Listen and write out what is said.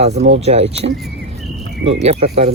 Lazım olacağı için bu yaprakların.